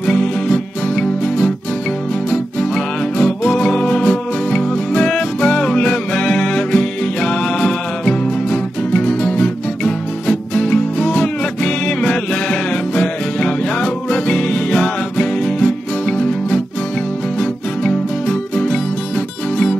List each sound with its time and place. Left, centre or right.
0.0 s music: centre